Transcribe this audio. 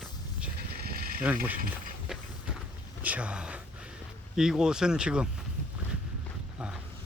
이런 곳입니다. 자, 이곳은 지금